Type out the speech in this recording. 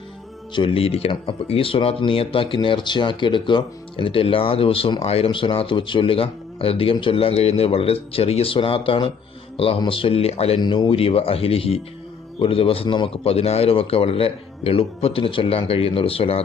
ചൊല്ലിയിരിക്കണം. അപ്പോൾ ഈ സ്വലാത്ത് നിയത്താക്കി നേർച്ചയാക്കി എടുക്കുക. എന്നിട്ട് എല്ലാ ദിവസവും 1000 സ്വലാത്ത് വെച്ച് ചൊല്ലുക. അതധികം ചൊല്ലാൻ കഴിയുന്നത് വളരെ ചെറിയ സ്വലാത്താണ്. അല്ലാഹുമ്മ സ്വല്ലി അല നൂരി വ അഹ്ലിഹി. ഒരു ദിവസം നമുക്ക് 10,000 വളരെ എളുപ്പത്തിന് ചൊല്ലാൻ കഴിയുന്ന ഒരു സ്വലാത്ത്.